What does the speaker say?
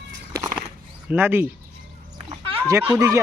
નદી જે કૂદી ગયા.